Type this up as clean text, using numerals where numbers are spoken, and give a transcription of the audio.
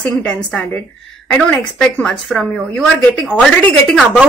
10th standard. I don't expect much from you. You are already getting above